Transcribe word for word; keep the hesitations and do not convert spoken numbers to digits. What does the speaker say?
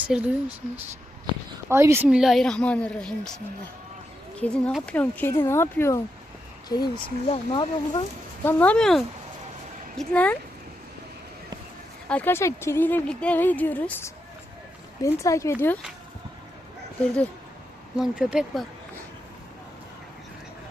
Sesleri duyuyor musunuz? Ay bismillahirrahmanirrahim bismillah. Kedi ne yapıyorsun? Kedi ne yapıyorsun? Kedi bismillah ne yapıyorsun lan? Lan ne yapıyorsun? Git lan. Arkadaşlar kediyle birlikte eve gidiyoruz. Beni takip ediyor. Dur dur. Lan köpek var.